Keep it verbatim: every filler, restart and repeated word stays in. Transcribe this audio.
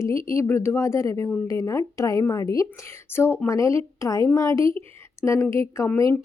ಇಲ್ಲಿ ಈ ಮೃದುವಾದ ರವೆ ಉಂಡೆನ ಟ್ರೈ ಮಾಡಿ. ಸೊ ಮನೆಯಲ್ಲಿ ಟ್ರೈ ಮಾಡಿ ನನಗೆ ಕಮೆಂಟ್.